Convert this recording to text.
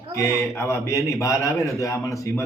કે આવા બે ની બહાર આવે ને તો આ માણસ હિંમત.